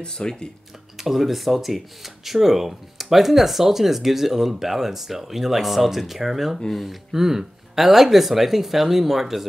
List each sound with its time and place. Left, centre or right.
0.0 s speech: left
0.9 s speech: centre
7.1 s speech: centre